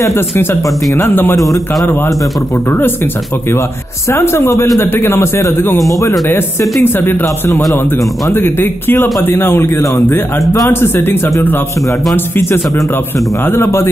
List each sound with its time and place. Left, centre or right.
4.1 s speech: left
5.9 s speech: left
6.8 s speech: left
13.5 s speech: left